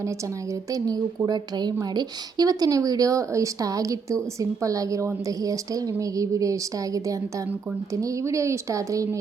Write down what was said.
ಚೆನ್ನಾಗಿರುತ್ತೆ. ನೀವು ಕೂಡ ಟ್ರೈ ಮಾಡಿ. ಇವತ್ತಿನ ವಿಡಿಯೋ ಇಷ್ಟ ಆಗಿತ್ತು, ಸಿಂಪಲ್ ಆಗಿರೋ ಒಂದು ಹೇರ್ ಸ್ಟೈಲ್ ನಿಮಗೆ ಈ ವಿಡಿಯೋ ಇಷ್ಟ ಆಗಿದೆ ಅಂತ ಅಂದ್ಕೊತೀನಿ. ಈ ವಿಡಿಯೋ ಇಷ್ಟ ಆದರೆ ಇನ್ನು.